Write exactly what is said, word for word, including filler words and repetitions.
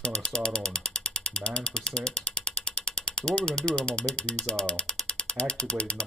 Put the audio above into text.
Gonna start on nine percent. So what we're gonna do is I'm gonna make these, uh, activated number.